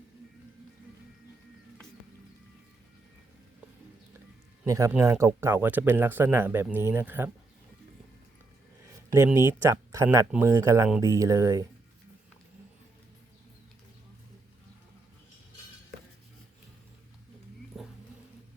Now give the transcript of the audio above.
นี่ครับงานเก่าๆก็จะเป็นลักษณะแบบนี้นะครับ เล่มนี้จับถนัดมือกำลังดีเลย